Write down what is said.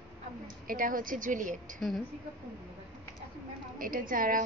এটা হচ্ছে জুলিয়েট। এটা যারা।